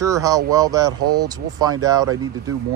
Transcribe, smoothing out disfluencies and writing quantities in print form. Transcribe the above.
Sure how well that holds. We'll find out. I need to do more.